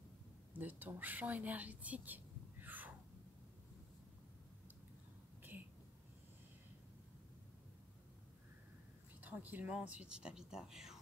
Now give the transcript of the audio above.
De ton champ énergétique. Ok. Puis tranquillement, ensuite, je t'invite à